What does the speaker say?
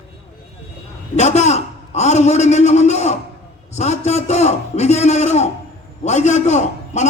గత 6-3 నెలల ముందు సాక్షాత్తు విజయనగరం, వైజాగ్ మన.